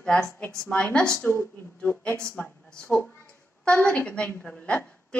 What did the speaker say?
As x minus 2 into x minus 4. തന്നിരിക്കുന്ന interval.